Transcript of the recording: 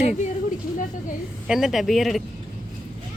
എന്നിട്ടാ ബിയർ.